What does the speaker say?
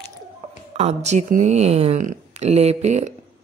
అభిజిత్ని లేపి.